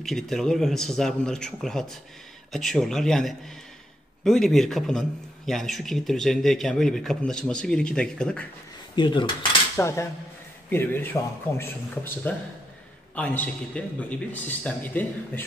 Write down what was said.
Kilitler olur ve hırsızlar bunları çok rahat açıyorlar. Yani böyle bir kapının, yani şu kilitler üzerindeyken böyle bir kapının açılması 1-2 dakikalık bir durum. Zaten birebir şu an komşusunun kapısı da aynı şekilde böyle bir sistem idi. Ve